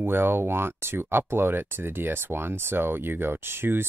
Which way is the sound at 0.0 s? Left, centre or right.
Right.